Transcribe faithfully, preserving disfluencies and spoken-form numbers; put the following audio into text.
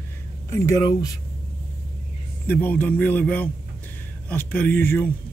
and girls. They've all done really well, as per usual.